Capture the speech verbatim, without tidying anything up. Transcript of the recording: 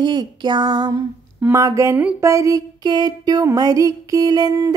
ക്കാം. മകൻ പരിക്കേറ്റു മരിക്കിലെന്ത്.